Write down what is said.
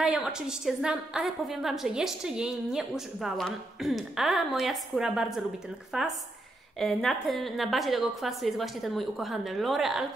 Ja ją oczywiście znam, ale powiem Wam, że jeszcze jej nie używałam, a moja skóra bardzo lubi ten kwas. Na bazie tego kwasu jest właśnie ten mój ukochany L'Oreal,